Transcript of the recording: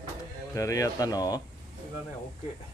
Dari ya tano. Sila ne, okay.